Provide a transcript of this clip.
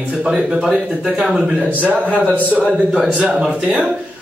بطريقة التكامل بالأجزاء. هذا السؤال بده أجزاء مرتين.